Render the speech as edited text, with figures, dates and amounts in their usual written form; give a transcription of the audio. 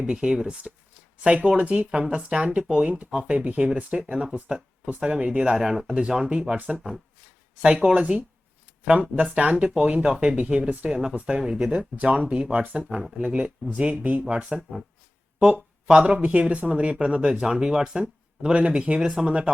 Behaviourist. Psychology from the standpoint of a behaviourist എന്ന പുസ്തകം എഴുതിയത് ആരാണ്? അത് ജോൺ ബി വാട്സൺ ആണ്. Psychology from the standpoint of a behaviourist എന്ന പുസ്തകം എഴുതിയത് ജോൺ ബി വാട്സൺ ആണ്, അല്ലെങ്കിൽ ജെ ബി വാട്സൺ ആണ്. ഇപ്പോൾ father of behaviourism എന്നറിയപ്പെടുന്നത് ജോൺ ബി വാട്സൺ. അതുപോലെ തന്നെ ബിഹേവിയറിസം എന്ന